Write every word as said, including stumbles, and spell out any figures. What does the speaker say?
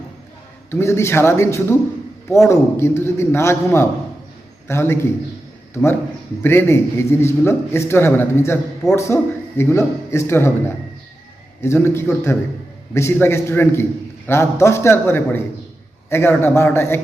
তুমি যদি সারাদিন শুধু পড়ো কিন্তু যদি না ঘুমাও, তাহলে কি তোমার ব্রেনে এই জিনিসগুলো স্টোর হবে না। তুমি যা পড়ছো এগুলো স্টোর হবে না। এজন্য কি করতে হবে? বেশিরভাগ স্টুডেন্ট কি রাত দশটার পরে পড়ে, এগারোটা, বারোটা, এক।